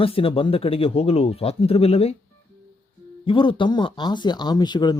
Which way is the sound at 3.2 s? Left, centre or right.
Centre.